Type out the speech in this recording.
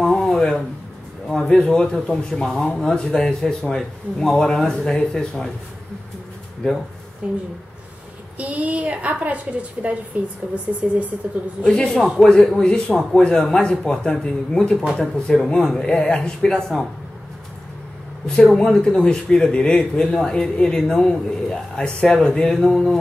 Uma vez ou outra eu tomo chimarrão antes das refeições, uma hora antes das refeições. Entendeu? Entendi. E a prática de atividade física, você se exercita todos os dias? Existe uma coisa mais importante, muito importante para o ser humano, é a respiração. O ser humano que não respira direito, ele não, as células dele não